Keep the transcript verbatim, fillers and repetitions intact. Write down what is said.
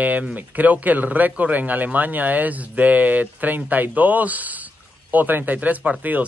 Eh, creo que el récord en Alemania es de treinta y dos o treinta y tres partidos.